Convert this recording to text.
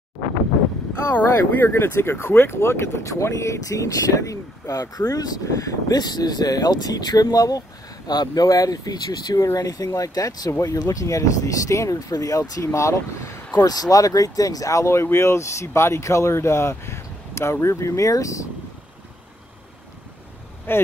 All right, we are going to take a quick look at the 2018 Chevy Cruze. This is an LT trim level. No added features to it or anything like that. So what you're looking at is the standard for the LT model. Of course, a lot of great things. Alloy wheels, you see body colored rear view mirrors. As